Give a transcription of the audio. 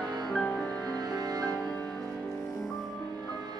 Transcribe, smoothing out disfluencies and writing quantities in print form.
(no speech)